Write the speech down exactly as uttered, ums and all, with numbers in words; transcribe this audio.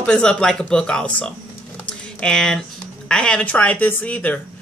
Opens up like a book also. And I haven't tried this either.